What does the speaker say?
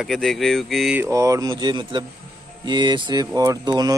आके देख रही हूँ कि और मुझे मतलब ये सिर्फ और दोनों।